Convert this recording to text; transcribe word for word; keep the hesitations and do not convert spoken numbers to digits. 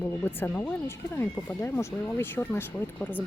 Було би це новиночки, ну він попадає, можливо, але чорний швидко розбирає.